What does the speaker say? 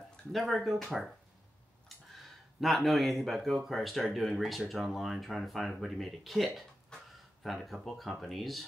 Never a go-kart. Not knowing anything about go-kart, I started doing research online, trying to find everybody made a kit. Found a couple of companies.